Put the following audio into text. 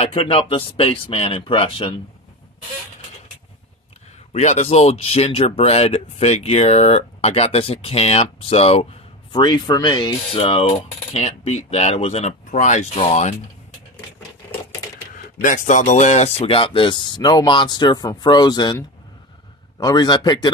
I couldn't help the spaceman impression. We got this little gingerbread figure. I got this at camp, so free for me, so can't beat that. It was in a prize drawing. Next on the list, we got this snow monster from Frozen. The only reason I picked it